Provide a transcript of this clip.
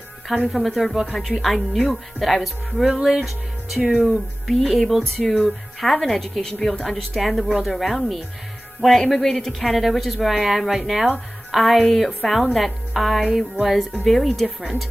Coming from a third world country, I knew that I was privileged to be able to have an education, be able to understand the world around me. When I immigrated to Canada, which is where I am right now, I found that I was very different.